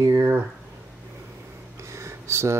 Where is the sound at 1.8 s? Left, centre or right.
Right.